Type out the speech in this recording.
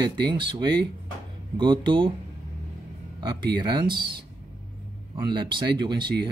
Settings, okay, go to appearance. On left side you can see.